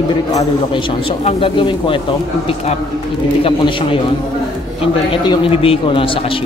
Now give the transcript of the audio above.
To other location. So, ang gagawin ko ito, yung pick up, i-pick up ko na siya ngayon. And then, ito yung ibibigay ko na sa cashier.